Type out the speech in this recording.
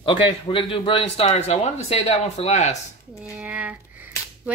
Okay, we're going to do Brilliant Stars. I wanted to save that one for last. Yeah.